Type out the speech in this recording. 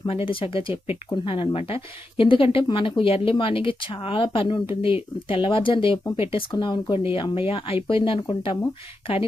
అనేది చక్కగా పెట్టుకుంటున్నాను అనమాట. ఎందుకంటే మనకు ఎర్లీ మార్నింగ్ చాలా పని ఉంటుంది. తెల్లవారుజాము దీపం పెట్టేసుకున్నాం అనుకోండి, అమ్మయ్య అయిపోయింది అనుకుంటాము. కానీ